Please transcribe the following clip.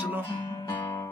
Alone.